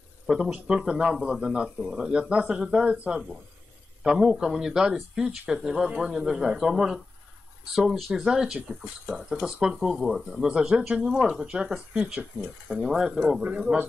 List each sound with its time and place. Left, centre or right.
0.3 s speech: centre